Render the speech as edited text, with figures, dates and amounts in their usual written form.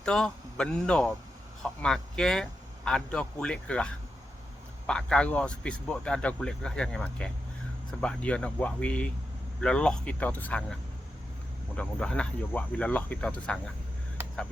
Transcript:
Kito bendo hok make ado kulik kerah. Pak karo Supi sebut tu ado kulik kerah, jange make. Sebab dio nok buat wi leloh kito tu sangat. Mudoh-mudoh nah, dio buat wi leloh kito tu sangat. Sebab